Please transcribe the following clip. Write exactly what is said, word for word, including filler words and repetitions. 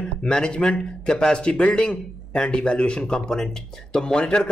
Management, capacity building and evaluation component. तो monitor.